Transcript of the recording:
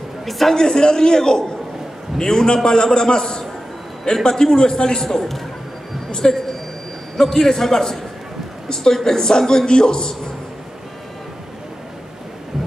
Mi sangre será riego. Ni una palabra más. El patíbulo está listo. Usted no quiere salvarse. Estoy pensando en Dios.